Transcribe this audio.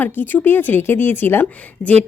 আর কিছু পেঁয়াজ রেখে দিয়েছিলাম, যেটা।